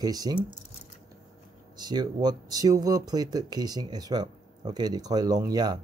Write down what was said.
Casing, silver plated casing as well. Okay, they call it Longya.